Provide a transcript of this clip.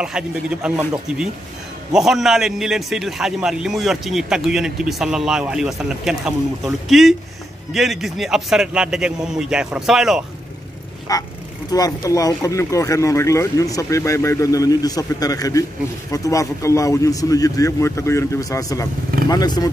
Alxaaji Mbengue Diop ak Mame Ndokh TV. Waxoon naa leen ni leen Seydil Hadji Malick li mu yor ci ñuy tagg yonent bi sallallahu alayhi wa sallam kenn xamul nu mu toll. Kii ngeen gis ni ab saret laa dajeeg moom muy jaay xorom. Sa waay loo wax? Ah, fa tubaarkallaahu, comme ni nga ko waxee noonu rek la, ñun soppee Baye Mbaye doon na ñu di soppi tarixe bi. Fa tubaarkallaahu, ñun suñu yitte yëpp mooy tagg yonent bi sallallahu alayhi wa sallam. Man nag sama.